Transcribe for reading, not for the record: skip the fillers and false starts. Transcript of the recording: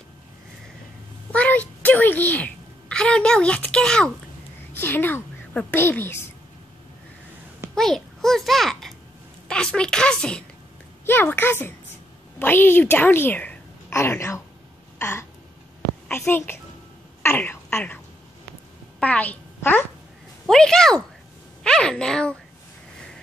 What are we doing here? I don't know. We have to get out. Yeah, I know. We're babies. Wait, who's that? That's my cousin. Yeah, we're cousins. Why are you down here? I don't know. I think. I don't know. Bye. Huh? Where'd he go? I don't know.